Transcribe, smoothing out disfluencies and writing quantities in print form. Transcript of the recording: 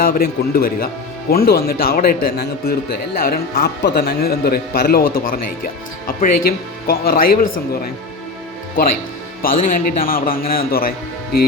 എല്ലാവരെയും കൊണ്ടുവരിക, കൊണ്ടുവന്നിട്ട് അവിടെ ഇട്ട് തന്നെ അങ്ങ് തീർത്ത് എല്ലാവരും അപ്പം തന്നെ അങ്ങ് എന്താ പറയുക പരലോകത്ത് പറഞ്ഞയക്കുക. അപ്പോഴേക്കും റൈവൽസ് എന്താ പറയുക കുറയും. അപ്പോൾ അതിന് വേണ്ടിയിട്ടാണ് അവിടെ അങ്ങനെ എന്താ പറയുക ഈ